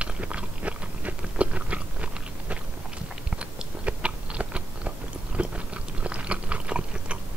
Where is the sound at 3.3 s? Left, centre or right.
Centre.